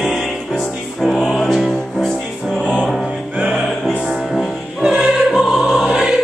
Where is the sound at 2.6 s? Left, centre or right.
Left.